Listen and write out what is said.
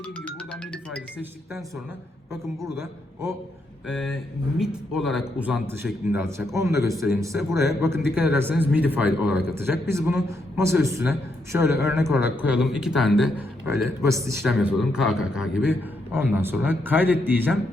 Dediğim gibi buradan MIDI file'ı seçtikten sonra bakın burada o MID olarak uzantı şeklinde atacak. Onu da göstereyim size. Buraya bakın, dikkat ederseniz MIDI file olarak atacak. Biz bunu masa üstüne şöyle örnek olarak koyalım. İki tane de böyle basit işlem yapalım. KKK gibi. Ondan sonra kaydet diyeceğim.